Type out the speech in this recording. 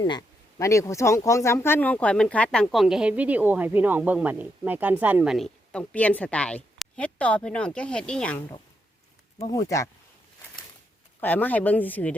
น่ะบัดนี้ของสำคัญของข่อยมันขาตั้งกล้องจะเฮ็ดวิดีโอให้พี่น้องเบิ่งบัดนี้ไม้กันสั่นบัดนี้ต้องเปลี่ยนสไตล์เฮ็ดต่อพี่น้องจะเฮ็ดอีหยังดอก บ่ฮู้จัก ข่อยเอามาให้เบิ่งซื่อๆ